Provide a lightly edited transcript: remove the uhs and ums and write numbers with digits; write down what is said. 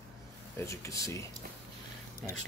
As you can see, nice.